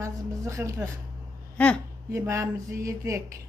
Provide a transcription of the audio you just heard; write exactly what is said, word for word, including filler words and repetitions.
Namazımızı kıldık. Heh. Yemeğimizi yedik.